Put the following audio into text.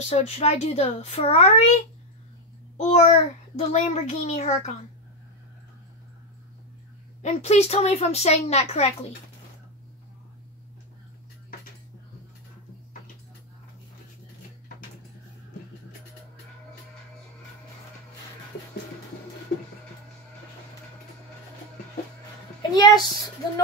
Episode, should I do the Ferrari or the Lamborghini Huracan? And please tell me if I'm saying that correctly. And yes, the